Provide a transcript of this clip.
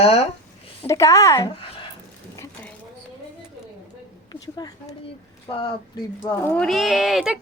এটা কার? কিছু কর। আরে বাপরে বাপ। ওরে, এটা।